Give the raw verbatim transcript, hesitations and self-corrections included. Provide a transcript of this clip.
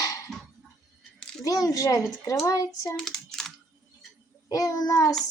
Він вже відкривається. І в нас.